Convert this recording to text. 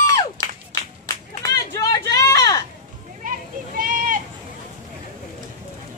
Come on, Georgia! Be ready, defense!